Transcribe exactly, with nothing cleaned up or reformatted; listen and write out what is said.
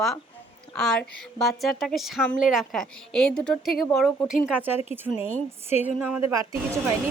আর বাচ্চাটাকে সামলে রাখা, এই দুটোর থেকে বড় কঠিন কাজ আর কিছু নেই। সেই জন্য আমাদের বাড়তি কিছু হয়নি।